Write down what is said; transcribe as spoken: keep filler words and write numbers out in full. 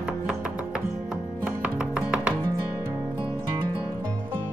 (no speech)